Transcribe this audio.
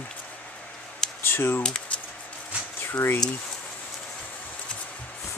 2, 3,